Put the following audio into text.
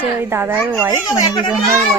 ওই দাদার ওয়াইফ, মানে বিজনদার।